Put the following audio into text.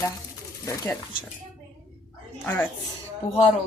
Dökelim şöyle. Evet. Buhar oldu.